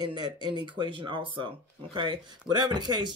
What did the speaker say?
in the equation also. Okay, whatever the case,